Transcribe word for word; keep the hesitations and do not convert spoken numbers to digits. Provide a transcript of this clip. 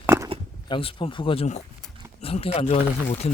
양수 펌프가 좀 상태가 안 좋아져서 못했.